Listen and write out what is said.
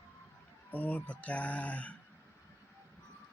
โอ้ยปากกา